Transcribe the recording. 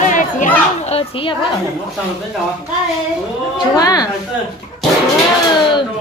Chị à, chú à.